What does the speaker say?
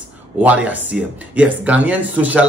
Wate aseɛ? Yes, Ghanaian social.